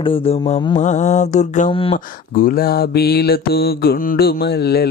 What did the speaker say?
పాడుదుమమ్మ దుర్గమ్మ, గులాబీలతో గుండు మల్లె.